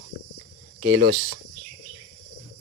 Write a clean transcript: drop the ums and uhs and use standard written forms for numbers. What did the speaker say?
Kilos.